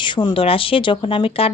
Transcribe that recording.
সুন্দর আসে। যখন আমি কাট।